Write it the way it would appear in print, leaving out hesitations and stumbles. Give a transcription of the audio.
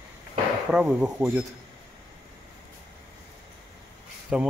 А в правый выходит. Потому